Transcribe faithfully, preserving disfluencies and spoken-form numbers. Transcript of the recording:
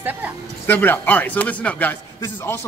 Step it out. Step it out. All right, so listen up, guys. This is also